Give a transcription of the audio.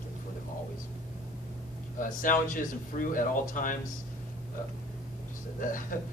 For them always. Sandwiches and fruit at all times. Just said that.